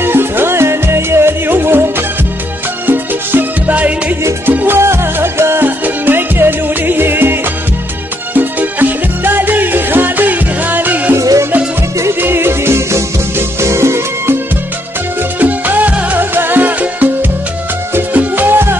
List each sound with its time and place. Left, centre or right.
0.0 s music: right
8.4 s music: right
11.1 s music: right
12.2 s music: right
15.3 s music: right